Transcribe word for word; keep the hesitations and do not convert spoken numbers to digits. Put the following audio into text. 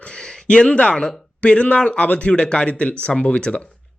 എന്താണ് പെരുന്നാൾ അവധിയുടെ കാര്യത്തിൽ സംഭവിച്ചത്?